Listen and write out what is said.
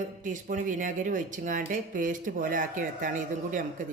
Teaspoon വിനാഗിരി ഒഴിച്ചങ്ങാണ്ട് paste പോലെ ആക്കി എടുത്താണ്. ഇതും കൂടി നമുക്ക്.